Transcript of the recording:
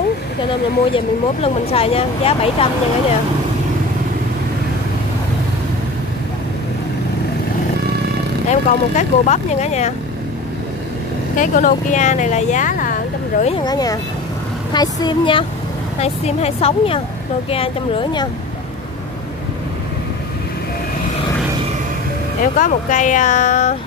Cho nên mình mua về mình mốt lưng mình xài nha, giá 700 nha cả nhà. Em còn một cái cù bắp nha cả nhà. Cái con Nokia này là giá là 150 nha cả nhà. Hai sim nha, hai sim hai sóng nha, Nokia 150 nha. Em có một cây.